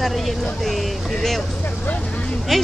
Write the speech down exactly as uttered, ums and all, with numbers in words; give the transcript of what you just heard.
Está relleno de fideos.